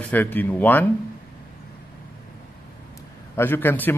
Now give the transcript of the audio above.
13-1. As you can see,